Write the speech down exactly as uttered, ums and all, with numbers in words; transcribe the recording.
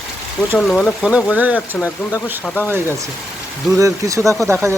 প্রচণ্ড, মানে ফোনে বোঝা যাচ্ছে না, একদম দেখো সাদা হয়ে গেছে, দূরের কিছু দেখো দেখা যাচ্ছে।